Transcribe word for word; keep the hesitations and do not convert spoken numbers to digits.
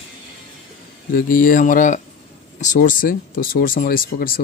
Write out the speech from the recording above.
जो कि ये हमारा सोर्स है, तो सोर्स हमारा इस प्रकार से।